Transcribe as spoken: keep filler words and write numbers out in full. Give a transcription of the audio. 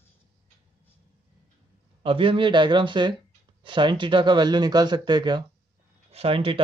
अभी हम ये डायग्राम से साइन थीटा का वैल्यू निकाल सकते हैं क्या? Sine theta.